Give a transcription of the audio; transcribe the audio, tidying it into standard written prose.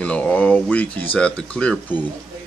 You know, all week he's had the Clearpoo.